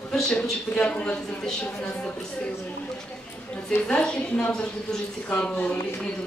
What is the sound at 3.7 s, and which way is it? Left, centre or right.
A woman's voice, centre.